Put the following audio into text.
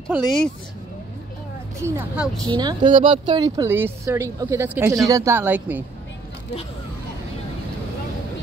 Police. Tina, how? Tina? There's about 30 police. 30. Okay, that's good to know. And she does not like me.